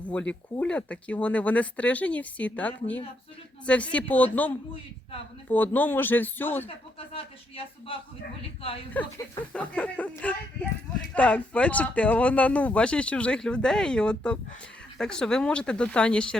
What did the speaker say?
Волікуля, такі вони стрижені всі, так? Ні? Вони абсолютно не Це всі по одному формують, та, вони по одному живцю. Можете показати, що я собаку відволікаю, поки ви знімаєте, я відволікаю Так, собаку. бачите, а вона, ну, бачить чужих людей. І от, так що ви можете до Тані ще.